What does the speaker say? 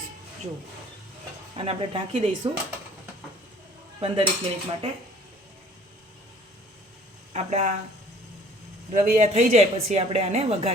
જો, અને આપણે ઢાંકી દઈશું 15 એક મિનિટ માટે. આપણા રવૈયા થઈ જાય પછી આપણે આને વઘાર.